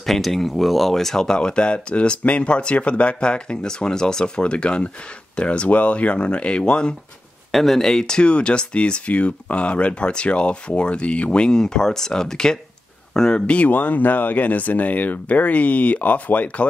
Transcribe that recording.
Painting will always help out with that. Just main parts here for the backpack. I think this one is also for the gun there as well here on runner A1. And then A2, just these few red parts here, all for the wing parts of the kit. Runner B1, now again, is in a very off-white color.